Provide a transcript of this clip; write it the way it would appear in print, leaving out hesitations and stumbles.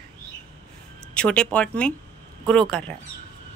छोटे पॉट में ग्रो कर रहा है।